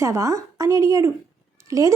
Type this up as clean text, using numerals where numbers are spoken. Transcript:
అని అడిగాడు. లేదు.